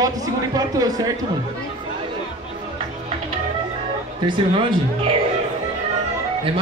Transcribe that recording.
O segundo empatou, certo, mano? Terceiro round? É.